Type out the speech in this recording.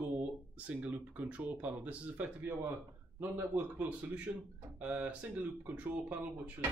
Go single loop control panel. This is effectively our non-networkable solution, single loop control panel, which is